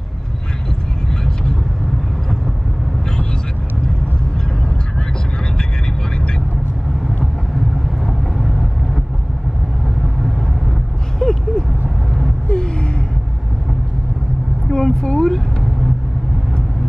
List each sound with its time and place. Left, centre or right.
1.2 s vehicle: centre
8.4 s vehicle: centre
11.1 s a sound: centre
14.7 s vehicle: centre